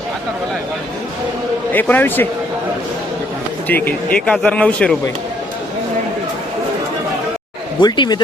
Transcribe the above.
1900. ठीक आहे, 1900 रुपये. गोल्टी मित्र.